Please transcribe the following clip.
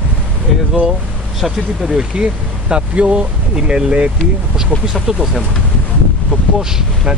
Εδώ, σε αυτή την περιοχή, η μελέτη αποσκοπεί σε αυτό το θέμα. Το πώς να